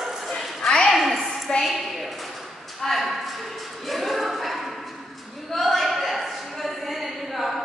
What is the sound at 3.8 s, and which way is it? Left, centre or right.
Choir, centre.